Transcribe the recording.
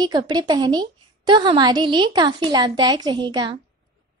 कपड़े पहने तो हमारे लिए काफ़ी लाभदायक रहेगा।